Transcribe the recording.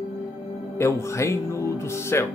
É o reino do céu.